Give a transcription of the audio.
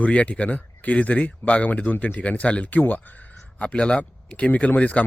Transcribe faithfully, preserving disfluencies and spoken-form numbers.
धुरी या ठिकाणं केली तरी बागामध्ये दोन तीन ठिकाणी चालेल किंवा आपल्याला केमिकलमध्येच काम.